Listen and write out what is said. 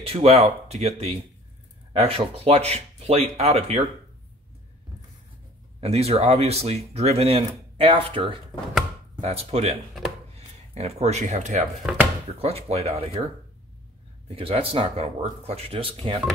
Two out to get the actual clutch plate out of here. And these are obviously driven in after that's put in. And of course you have to have your clutch plate out of here because that's not going to work. Clutch disc can't be.